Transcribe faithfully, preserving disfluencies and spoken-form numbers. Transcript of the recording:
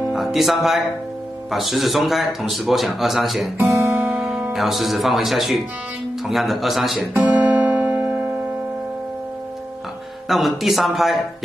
啊，第三拍把食指松开，同时拨响二三弦，然后食指放回下去，同样的二三弦。啊，那我们第三拍。